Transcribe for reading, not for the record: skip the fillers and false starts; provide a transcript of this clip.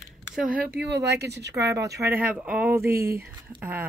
So I hope you will like and subscribe. I'll try to have all the